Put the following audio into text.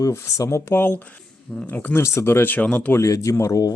Самопал. У книжці, до речі, Анатолія Дімарова.